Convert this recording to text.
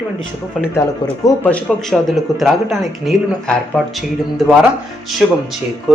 శుభ ఫలితాల కొరకు పశుపక్షాదులకు త్రాగటానికి నీళ్లను ఏర్పాటు చేయడం ద్వారా శుభం చేకూరు.